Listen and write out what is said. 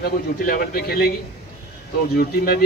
वो UT level पे खेलेगी, तो यूटी में भी।